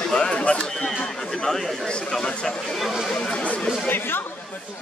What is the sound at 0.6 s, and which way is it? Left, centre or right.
Speech, centre.